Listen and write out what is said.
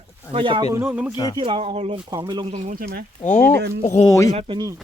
ก็ยาวไปนู่นเมื่อกี้ที่เราเอาลงของไปลงตรงนู้นใช่ไหม โอ้ เดิน โอ้โห เดินลัดไปนี่